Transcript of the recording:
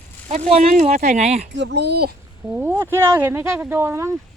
ไอตัวนั้นหนูเอาใส่ไหนอะ เกือบรู โอ้ที่เราเห็นไม่ใช่ชะโดแล้วมั้ง